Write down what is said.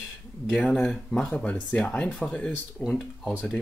Gerne mache, weil es sehr einfach ist und außerdem